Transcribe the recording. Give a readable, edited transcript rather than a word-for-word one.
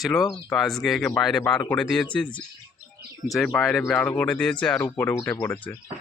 ছিল, তো আজকে একে বাইরে বার করে দিয়েছি, যে বাইরে বার করে দিয়েছে আর উপরে উঠে পড়েছে।